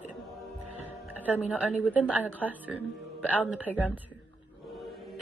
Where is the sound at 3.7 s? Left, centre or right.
Centre.